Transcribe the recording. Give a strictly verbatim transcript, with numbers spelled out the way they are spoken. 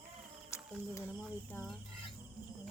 கொஞ்சம் கனமாக விட்டா.